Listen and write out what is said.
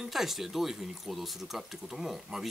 に対してどういうふうに行動するかってことも、ビ